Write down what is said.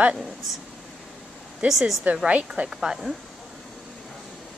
Buttons. This is the right-click button.